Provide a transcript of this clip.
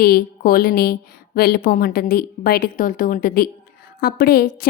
కోళ్ళని వెళ్ళిపోమంటుంది, బయటకు తోలుతూ ఉంటుంది. అప్పుడే.